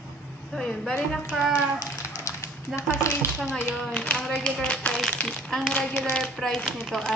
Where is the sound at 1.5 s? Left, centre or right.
Left.